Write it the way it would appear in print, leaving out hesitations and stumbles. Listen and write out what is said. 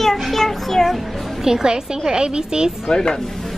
Here, here, here. Can Claire sing her ABCs? Claire doesn't.